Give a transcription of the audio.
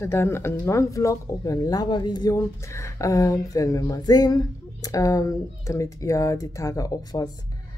Dann einen neuen Vlog oder ein Labervideo. Werden wir mal sehen, damit ihr die Tage auch was.